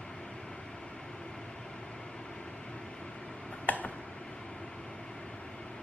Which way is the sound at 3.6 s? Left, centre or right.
Left.